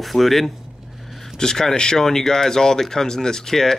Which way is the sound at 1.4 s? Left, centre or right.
Left.